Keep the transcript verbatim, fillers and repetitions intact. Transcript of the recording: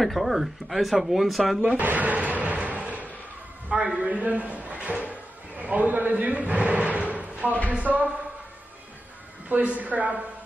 My car. I just have one side left. All right, you ready then? All we gotta do, pop this off, replace the crap.